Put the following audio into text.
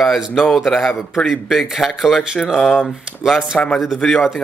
Guys know that I have a pretty big hat collection. Last time I did the video, I think